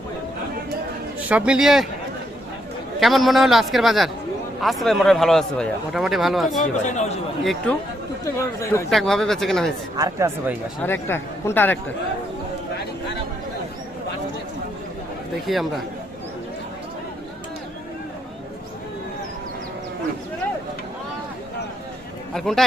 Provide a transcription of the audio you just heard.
সব মিলিয়ে কেমন মনে হলো আজকের বাজার? আছে ভাই, মোটামুটি ভালো আছে ভাইয়া। মোটামুটি ভালো আছে। জি ভাই। একটু টুকটাক ভাবে বেচে কেনা হয়েছে। আরেকটা আছে ভাই। আর একটা কোনটা? আর একটা দেখি আমরা। আর কোনটা?